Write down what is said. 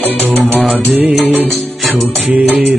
তোমাদের সুখের।